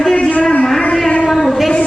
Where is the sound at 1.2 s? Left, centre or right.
Centre.